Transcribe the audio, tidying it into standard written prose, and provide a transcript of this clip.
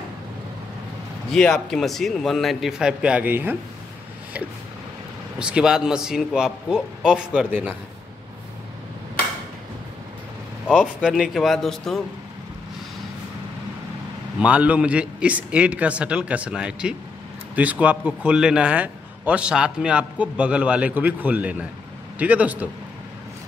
ये आपकी मशीन 195 पे आ गई है। उसके बाद मशीन को आपको ऑफ कर देना है। ऑफ करने के बाद दोस्तों मान लो मुझे इस 8 का शटल कसना है, ठीक, तो इसको आपको खोल लेना है और साथ में आपको बगल वाले को भी खोल लेना है, ठीक है दोस्तों।